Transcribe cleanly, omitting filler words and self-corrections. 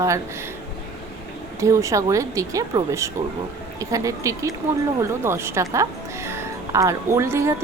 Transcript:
ঢেউসাগরের দিকে প্রবেশ করব। এখানে টিকিট মূল্য হলো 10 টাকা। আর ওল্ড দীঘা।